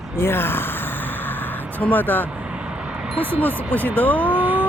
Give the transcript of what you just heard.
이야, 저마다 코스모스 꽃이 너무.